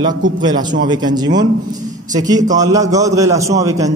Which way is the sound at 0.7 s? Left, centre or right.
Centre.